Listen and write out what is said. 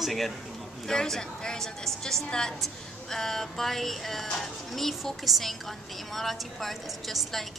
In? You don't There isn't. There isn't. It's just that by me focusing on the Emirati part, it's just like.